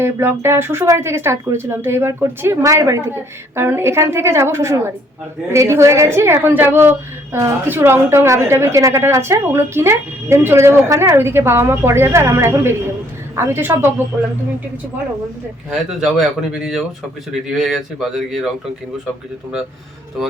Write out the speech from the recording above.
ব্লগটা শ্বশুরবাড়ি থেকে স্টার্ট করেছিলাম, তো এবার করছি মায়ের বাড়ি থেকে, কারণ এখান থেকে যাব শ্বশুরবাড়ি। রেডি হয়ে গেছি, এখন যাব, কিছু রং টং আবি টাবি কেনাকাটা আছে, ওগুলো কিনে দেন চলে যাবো ওখানে। আর ওইদিকে বাবা মা পরে যাবে, আর আমরা এখন বেরিয়ে যাবো। আমি তো সব বকবক করলাম, তুমি একটু কিছু বলো বন্ধুদের। হ্যাঁ, তো যাবো, এখনই বেরিয়ে যাবো, সবকিছু রেডি হয়ে গেছে। বাজারে গিয়ে রং টং কিনবো সবকিছু। তোমরা তোমার।